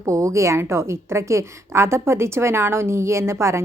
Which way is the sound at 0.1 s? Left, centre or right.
Right.